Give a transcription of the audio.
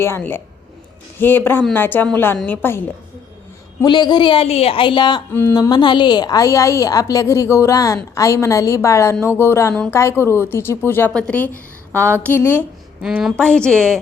आणल्या. हे ब्राह्मणाच्या मुलांनी पाहिलं. मुले घरी आली, आईला म्हणाले, आई आई, आपल्या घरी गौर आण. आई म्हणाली, बाळांनो, गौर आणून काय करू? तिची पूजापत्री केली पाहिजे.